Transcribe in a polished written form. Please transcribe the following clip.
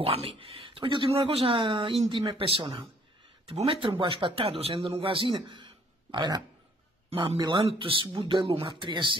A me. Ti voglio dire una cosa intima e personale. Ti puoi mettere un po' aspettato, sento un casino, ma a Milano tu si burdello, ma a Trieste.